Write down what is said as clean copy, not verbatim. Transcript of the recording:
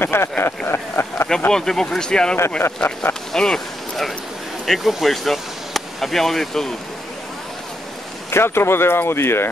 Da buon democristiano come... Allora, vabbè. E con questo abbiamo detto tutto. Che altro potevamo dire?